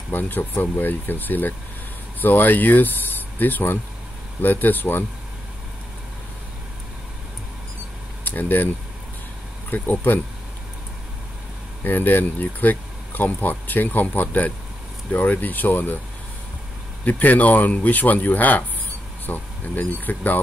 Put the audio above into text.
Bunch of firmware you can select. So I use this one, latest one, and then click open, and then you click comport, change comport that they already show on the, depend on which one you have. So, and then you click down.